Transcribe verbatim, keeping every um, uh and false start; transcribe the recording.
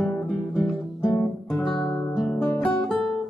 (no speech)